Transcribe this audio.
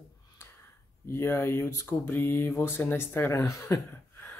E aí eu descobri você no Instagram.